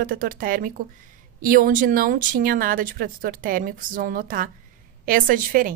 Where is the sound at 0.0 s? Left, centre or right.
Right.